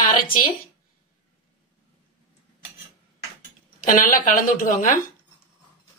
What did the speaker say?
அரைச்சி நல்லா கலந்து விட்டுக்கோங்க.